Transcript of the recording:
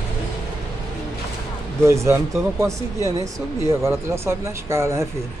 2 anos tu não conseguia nem subir, agora tu já sobe na escada, né, filho?